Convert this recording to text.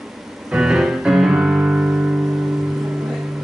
(no speech)